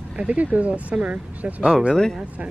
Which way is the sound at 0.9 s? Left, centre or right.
Right.